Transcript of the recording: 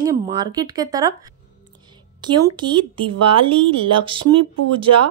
Market के तरफ, क्योंकि दिवाली, लक्ष्मी पूजा।